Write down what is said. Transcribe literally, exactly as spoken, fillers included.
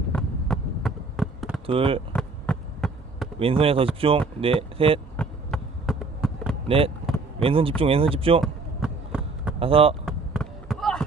둘, 왼손에 더 집중. 넷, 셋, 넷, 왼손 집중, 왼손 집중. 다섯.